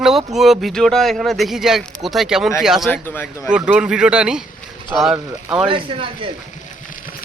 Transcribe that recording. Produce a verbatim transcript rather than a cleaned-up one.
নেবো পুরো ভিডিওটা এখানে দেখি যে কোথায় কেমন কি আছে, একদম, একদম, একদম, পুরো ড্রোন ভিডিওটা নি। আর আমার এই-